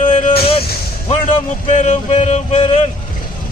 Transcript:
20, 20, 1 30, 20, 30, 30, 30.